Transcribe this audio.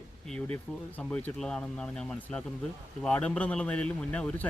UDF സംഭവിച്ചിട്ടുള്ളതാണെന്നാണ് ഞാൻ മനസ്സിലാക്കുന്നത്. ഒരു വാർഡ് മെമ്പർ എന്നുള്ള നിലയിൽ മുന്നേ ഒരു